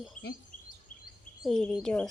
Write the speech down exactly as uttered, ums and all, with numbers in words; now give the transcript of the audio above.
એ રી જો.